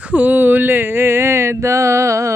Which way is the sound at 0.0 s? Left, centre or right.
Centre.